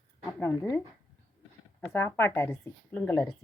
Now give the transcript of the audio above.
அப்புறம் வந்து சாப்பாட்டு அரிசி, புழுங்கல் அரிசி.